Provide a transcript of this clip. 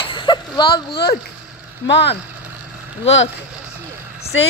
Mom, look. Mom, look. See?